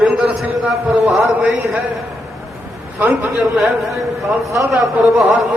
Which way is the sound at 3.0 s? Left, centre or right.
Right.